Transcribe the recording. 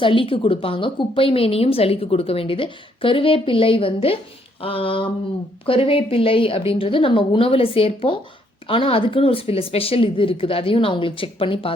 சளிக்கு கொடுப்பாங்க. குப்பை மேனியும் சளிக்கு கொடுக்க வேண்டியது. கருவேப்பிள்ளை வந்து கருவேப்பிள்ளை அப்படின்றது நம்ம உணவில் சேர்ப்போம். ஆனால் அதுக்குன்னு ஒரு ஸ்பெஷல் இது இருக்குது, அதையும் நான் உங்களுக்கு செக் பண்ணி.